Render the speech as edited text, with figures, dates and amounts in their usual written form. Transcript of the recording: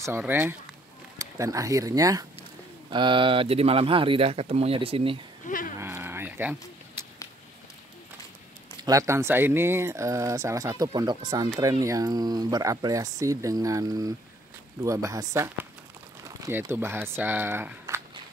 Sore dan akhirnya jadi malam hari dah ketemunya di sini. Nah, ya kan. La Tansa ini salah satu pondok pesantren yang berafiliasi dengan dua bahasa, yaitu bahasa